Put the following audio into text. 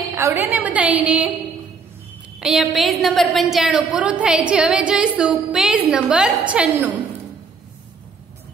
આવડે ને બધાને? અહીંયા પેજ નંબર 95 પૂરું થાય છે. હવે જોઈશું પેજ નંબર 96.